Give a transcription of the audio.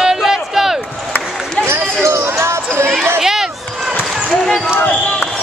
Let's go! Yes!